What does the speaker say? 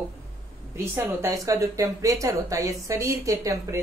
वृषण होता है, इसका जो टेम्परेचर होता है ये शरीर के टेम्परेचर।